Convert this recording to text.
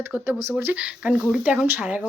করতে বসে পড়ছি, কারণ ঘড়িতে এখন 11:30।